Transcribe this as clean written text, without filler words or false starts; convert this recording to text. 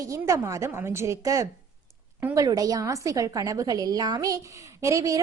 இந்த மாதம் அமைஞ்சிருக்கு. உங்களுடைய ஆசைகள், கனவுகள் எல்லாமே நிறைவேற.